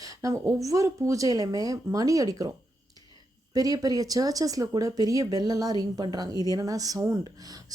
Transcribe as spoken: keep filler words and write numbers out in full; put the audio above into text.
நம்ம ஒவ்வொரு பூஜையிலுமே மணி அடிக்கிறோம். பெரிய பெரிய சர்ச்சஸில் கூட பெரிய பெல்லெல்லாம் ரிங் பண்ணுறாங்க. இது என்னென்னா சவுண்ட்.